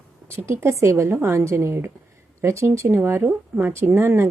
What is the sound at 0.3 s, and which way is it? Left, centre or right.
A woman's voice, right.